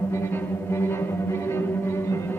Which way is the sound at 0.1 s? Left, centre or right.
Left.